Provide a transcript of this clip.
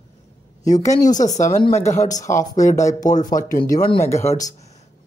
You can use a 7 MHz half-wave dipole for 21 MHz.